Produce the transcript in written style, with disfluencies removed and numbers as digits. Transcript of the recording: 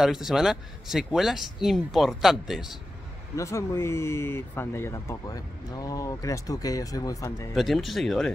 La revista Semana, secuelas importantes. No soy muy fan de ella tampoco, ¿eh? No creas tú que yo soy muy fan de... Pero tiene muchos seguidores.